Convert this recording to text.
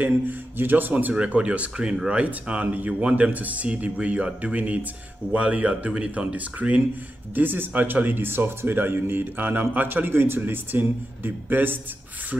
You just want to record your screen, right? And you want them to see the way you are doing it while you are doing it on the screen. This is actually the software that you need, and I'm actually going to list in the best free.